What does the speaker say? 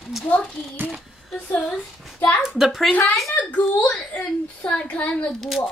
Bucky says that's the Pringles kind of good and kind of gross.